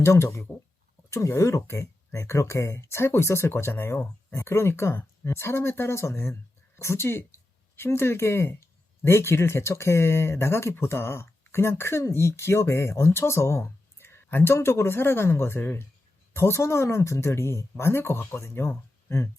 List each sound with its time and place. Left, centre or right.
0.0 s speech: left